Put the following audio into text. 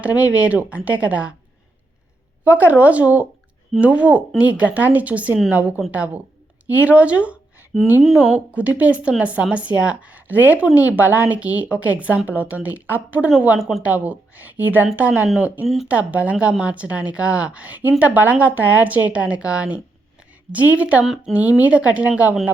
మాత్రమే వేరు, అంతే కదా. ఒకరోజు నువ్వు నీ గతాన్ని చూసి నవ్వుకుంటావు. ఈరోజు నిన్ను కుదిపేస్తున్న సమస్య రేపు నీ బలానికి ఒక ఎగ్జాంపుల్ అవుతుంది. అప్పుడు నువ్వు అనుకుంటావు, ఇదంతా నన్ను ఇంత బలంగా మార్చడానికా, ఇంత బలంగా తయారు చేయటానికా అని. జీవితం నీ మీద కఠినంగా ఉన్న.